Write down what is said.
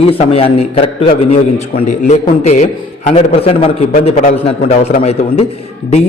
ఈ సమయాన్ని కరెక్ట్గా వినియోగించుకోండి. లేకుంటే 100% మనకు ఇబ్బంది పడాల్సినటువంటి అవసరం అయితే ఉంది.